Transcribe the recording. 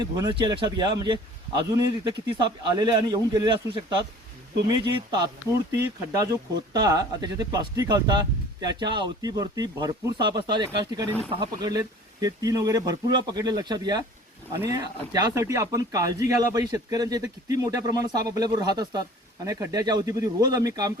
घोणसची आहे, लक्षात घ्या. म्हणजे अजूनही तिथे किती साप आलेले आणि येऊन गेलेले असू शकतात. तुम्ही जी तात्पुरती खड्डा जो खोदता, त्याच्यात ते प्लास्टिक घालता, त्याच्या अवतीभोवती भरपूर साप असतात. एकाच ठिकाणी मी सहा पकडलेत, हे तीन वगैरे भरपूर वेळा पकडले, लक्षात घ्या. आणि त्यासाठी आपण काळजी घ्यायला पाहिजे. शेतकऱ्यांच्या इथे किती मोठ्या प्रमाणात साप आपल्याबरोबर राहत असतात आणि या खड्ड्याच्या अवतीभोवती रोज आम्ही काम.